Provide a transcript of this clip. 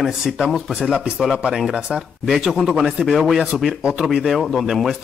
Necesitamos pues es la pistola para engrasar. De hecho, junto con este video voy a subir otro video donde muestro